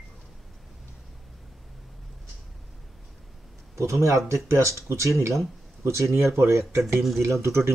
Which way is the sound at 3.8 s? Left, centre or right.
Right.